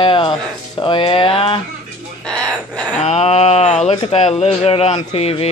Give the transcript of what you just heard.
Else. Oh, yeah? Oh, look at that lizard on TV.